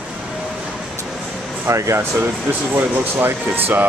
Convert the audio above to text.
Alright guys, so this is what it looks like. It's